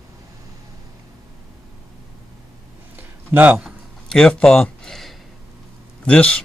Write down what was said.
Now, if this